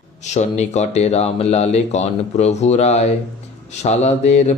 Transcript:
সন্নিকটে রামলালে কন প্রভু রায়, শালাদের।